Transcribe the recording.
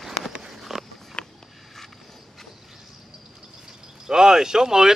Rồi số 10.